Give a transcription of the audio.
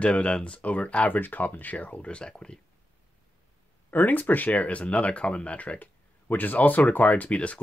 Dividends over average common shareholders' equity. Earnings per share is another common metric, which is also required to be disclosed.